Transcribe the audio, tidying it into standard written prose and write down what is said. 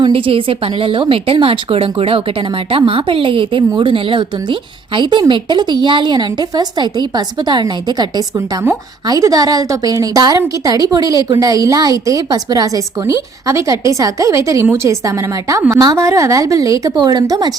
ఉండి చేసే పనులలో మెట్టలు మార్చుకోవడం కూడా ఒకటనమాట. మా పెళ్ళి అయితే 3 నెలలు అవుతుంది. అయితే మెట్టలు తీయాలి అని అంటే ఫస్ట్ అయితే ఈ పసుపు తాడును అయితే కట్టేసుకుంటాము. 5 దారాలతో పేరిన దారంకి తడి పొడి లేకుండా ఇలా అయితే పసుపు రాసేసుకొని అవి కట్టేశాక ఇవైతే రిమూవ్ చేస్తామన్నమాట. మా వారు అవైలబుల్ లేకపోవడంతో మా